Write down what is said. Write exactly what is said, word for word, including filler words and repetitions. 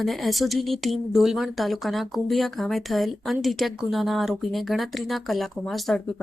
અને એસઓજીની ટીમ ડોલવણ તાલુકાના કુંભિયા ગામે થયેલ અનડિટેક્ટ ગુનાના આરોપીને ગણતરીના કલાકોમાં ઝડપી.